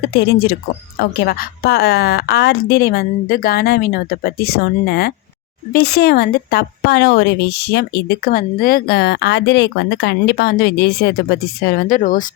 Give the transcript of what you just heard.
தெரிஞ்சிருக்கும், ஓகேவா? ஆதிரை வந்து கானா வினோத்தை பற்றி சொன்ன விஷயம் வந்து தப்பான ஒரு விஷயம். இதுக்கு வந்து ஆதிரைக்கு வந்து கண்டிப்பாக வந்து விஜய் சேதுபதி சார் வந்து ரோஸ்ட்.